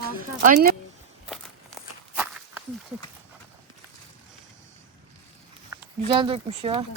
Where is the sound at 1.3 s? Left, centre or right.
Centre.